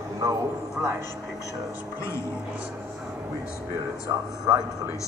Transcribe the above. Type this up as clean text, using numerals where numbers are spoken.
No flash pictures, please. We spirits are frightfully